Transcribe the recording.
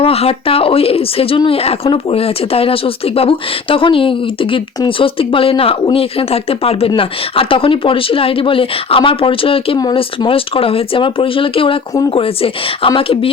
হারটা ওই সেজন্যই এখনও পড়ে আছে, তাই না স্বস্তিক বাবু? তখনই স্বস্তিক বলে, না, উনি এখানে থাকতে পারবেন না। আর তখনই পরেশী লাহিড়ী বলে, আমার পরিচালককে মলেস্ট করা হয়েছে, আমার পরিচালককে ওরা খুন করেছে, আমাকে বিয়ে।